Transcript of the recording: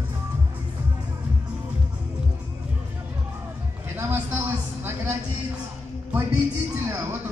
И нам осталось наградить победителя. Вот.